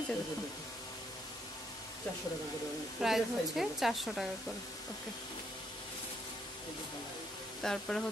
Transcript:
Price হচ্ছে 400 টাকা করে। ওকে, তারপরে।